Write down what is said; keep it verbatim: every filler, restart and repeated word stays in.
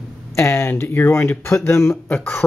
And you're going to put them across.